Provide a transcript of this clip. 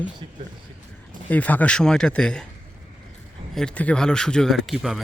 এই ফাঁকা সময়টাতে এর থেকে ভালো সুযোগ আর কি পাবেন।